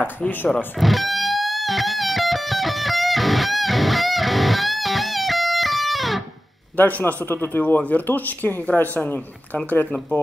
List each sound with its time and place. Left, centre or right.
0.7 s music: centre
6.8 s speech: left